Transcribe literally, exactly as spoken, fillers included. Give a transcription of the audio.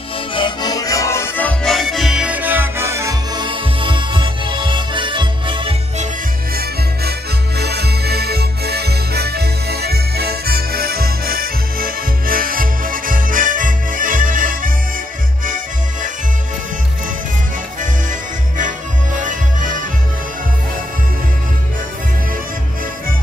Be kurios aplankyt negaliu.